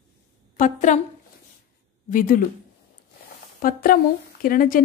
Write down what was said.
పత్రం విధులు. పత్రము కిరణజన్య.